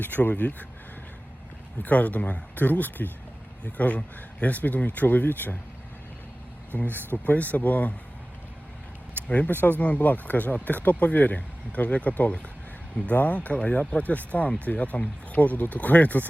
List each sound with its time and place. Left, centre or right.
0.0 s speech: left
1.8 s speech: left
6.7 s speech: left
9.2 s speech: left
9.5 s speech: left
9.7 s speech: left